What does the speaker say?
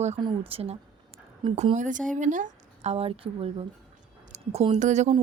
এখনও উঠছে না, ঘুমাতে চাইবে না, আবার কি বলবো, ঘুম থেকে যখন।